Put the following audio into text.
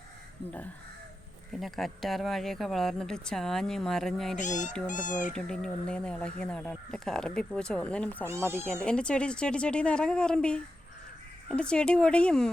ഉണ്ടോ. പിന്നെ കറ്റാർ വാഴയൊക്കെ വളർന്നിട്ട് ചാഞ്ഞ് മറിഞ്ഞ് അതിന്റെ വെയിറ്റ് കൊണ്ട് പോയിട്ടുണ്ട്. ഇനി ഒന്നേന്ന് ഇളക്കി നടാൻ. എന്റെ കറുമ്പി പൂച്ച ഒന്നിനും സമ്മതിക്കണ്ട. എന്റെ ചെടി ചെടി ചെടിന്ന് ഇറങ്ങ കറുമ്പി, എന്റെ ചെടി ഒടിയും.